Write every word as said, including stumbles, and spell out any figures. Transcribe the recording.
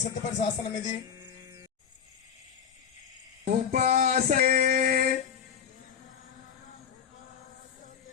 సిద్ధపరిచి ఆసనం ఇది. ఉపాసే.